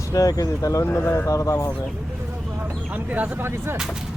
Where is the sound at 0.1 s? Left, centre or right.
Left.